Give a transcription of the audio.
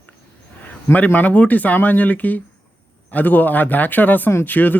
మరి మనబోటి సామాన్యులకి అదిగో ఆ ద్రాక్షరసం చేదు.